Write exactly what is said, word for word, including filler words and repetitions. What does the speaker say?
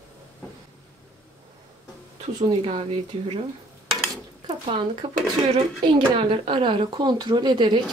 Tuzunu ilave ediyorum. Kapağını kapatıyorum. Enginarları ara ara kontrol ederek.